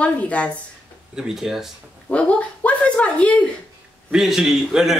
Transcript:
One of you guys. It could be chaos. Well, what if it's about you? Literally, no.